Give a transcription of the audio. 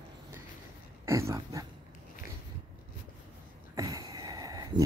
E vabbè.